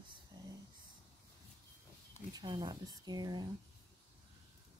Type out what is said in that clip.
His face. I'm trying not to scare him.